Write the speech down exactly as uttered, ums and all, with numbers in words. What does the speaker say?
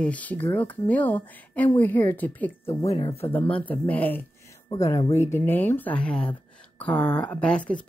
It's your girl Camille, and we're here to pick the winner for the month of May. We're gonna read the names. I have Car Baskets.